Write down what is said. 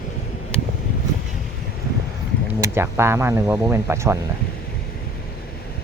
ในมุมจากป่ามานึกว่าบ่แม่นปลาช่อนนะ